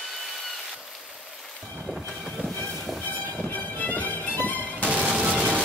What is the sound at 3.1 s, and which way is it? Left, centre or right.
Music, left.